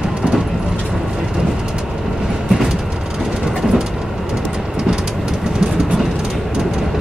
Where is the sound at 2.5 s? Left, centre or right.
Centre.